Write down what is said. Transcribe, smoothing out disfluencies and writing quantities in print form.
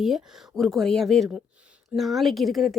ஒரு குறையாவே இருக்கும். நாளைக்கு இருக்கிற.